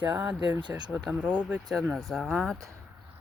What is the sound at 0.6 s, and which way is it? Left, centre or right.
Speech, right.